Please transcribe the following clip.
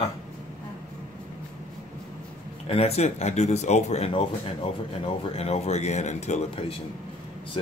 And that's it. I do this over and over and over and over and over again until the patient says.